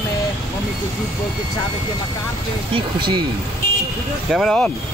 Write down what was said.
কি খুশি। Camera on.